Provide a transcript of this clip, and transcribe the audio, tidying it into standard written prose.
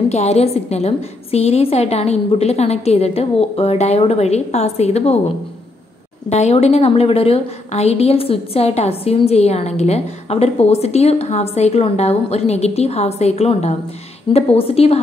Carrier സിഗ്നലും series ആയിട്ടാണ് ഇൻപുട്ടിൽ കണക്ട് ചെയ്തിട്ട് ഡയോഡ് വഴി പാസ് ചെയ്ത് പോകും. ഡയോഡിനെ നമ്മളിവിടെ ഒരു ഐഡിയൽ സ്വിച്ച് ആയിട്ട് അസ്യൂം ചെയ്യുകയാണെങ്കിൽ അവിടെ ഒരു positive half cycle ഉണ്ടാവും, ഒരു നെഗറ്റീവ് ഹാഫ് സൈക്കിളും ഉണ്ടാവും. In the positive